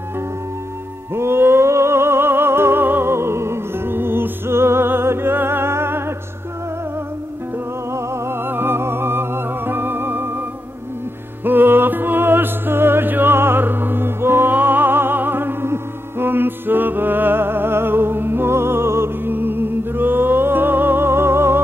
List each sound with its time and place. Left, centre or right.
1.1 s music: right
7.9 s music: right
8.5 s music: right
11.4 s music: right